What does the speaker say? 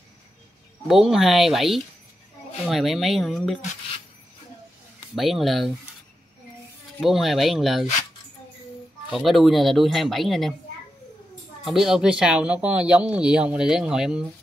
427, 427 mấy không biết. 7L, 427L. Còn cái đuôi này là đuôi 27 nha anh em. Không biết ở phía sau nó có giống gì không, để hồi em.